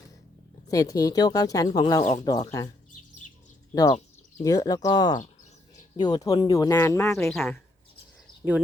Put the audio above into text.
เศรษฐีโจ้เก้าชั้นของเราออกดอกค่ะ ดอกเยอะแล้วก็ อยู่ทนอยู่นานมากเลยค่ะ อยู่